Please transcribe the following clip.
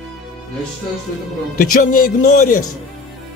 Я считаю, что это правда. Ты чё меня игноришь?